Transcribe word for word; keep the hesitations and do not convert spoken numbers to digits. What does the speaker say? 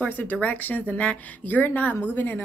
Source of directions and that you're not moving in.